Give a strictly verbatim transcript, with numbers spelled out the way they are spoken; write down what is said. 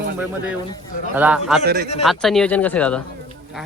मुंबईमध्ये येऊन. दादा, आज आजचं नियोजन कसं आहे दादा?